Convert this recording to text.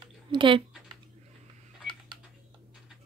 Okay.